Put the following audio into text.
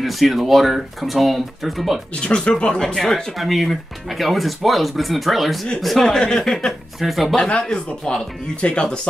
You see it in the water, comes home, turns to a bug. Turns to a bug. I can't wouldn't say spoilers, but it's in the trailers. So I mean, it turns to a bug. And that is the plot of it. You take out the